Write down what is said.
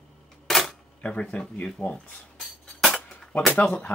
Everything you'd want. What it doesn't